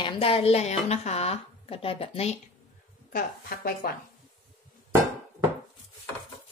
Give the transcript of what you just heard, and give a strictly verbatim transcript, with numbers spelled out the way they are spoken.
มได้แล้วนะคะ ก็ได้แบบนี้ ก็พักไว้ก่อน